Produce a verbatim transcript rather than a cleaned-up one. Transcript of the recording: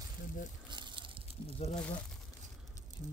Şimdi mızrağı.